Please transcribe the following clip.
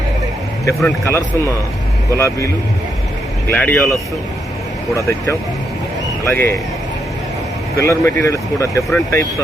Different colours ఉన్న గులాబీలు, gladiolus కూడా తెచ్చాం. అలాగే పిల్లర్ మెటీరియల్స్ కూడా డిఫరెంట్ టైప్స్.